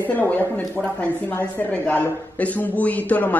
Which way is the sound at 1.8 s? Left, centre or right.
Centre.